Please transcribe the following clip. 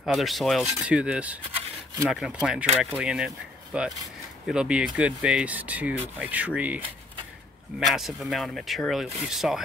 other soils to this. I'm not going to plant directly in it, but it'll be a good base to my tree. Massive amount of material. You saw.